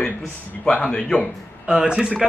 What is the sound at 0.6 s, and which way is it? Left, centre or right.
Speech, left.